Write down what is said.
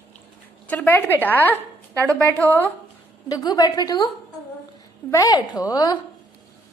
चलो बैठ बेटा, लाडो बैठो, डुग्गू बैठ, बेटू बैठो।